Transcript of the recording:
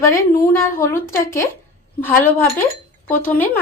এবারে নুন আর হলুদটাকে ভালোভাবে প্রথমে।